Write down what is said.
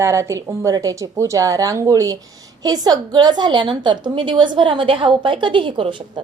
दारातील उंबरट्याची पूजा, रांगोळी हे सगळं झाल्यानंतर तुम्ही दिवसभरामध्ये हा उपाय कधीही करू शकता.